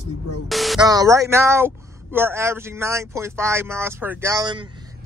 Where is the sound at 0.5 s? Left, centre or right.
Centre.